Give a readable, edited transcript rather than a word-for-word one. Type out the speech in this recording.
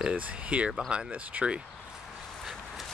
Is here behind this tree.